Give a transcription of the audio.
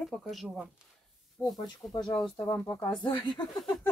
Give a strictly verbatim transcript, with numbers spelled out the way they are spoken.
Покажу вам. Попочку, пожалуйста, вам показываю.